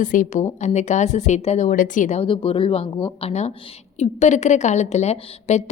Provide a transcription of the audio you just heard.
சேர்ப்போம். அந்த காசு சேர்த்து அதை உடச்சி ஏதாவது பொருள் வாங்குவோம். ஆனால் இப்போ இருக்கிற காலத்தில் பெத்த.